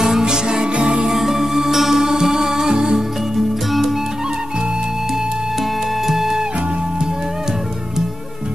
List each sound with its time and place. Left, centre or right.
0.2 s music: right
0.7 s music: right
1.0 s music: centre
3.3 s music: centre
6.0 s music: centre